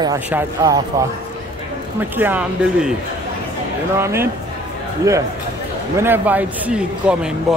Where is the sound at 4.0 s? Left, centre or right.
Centre.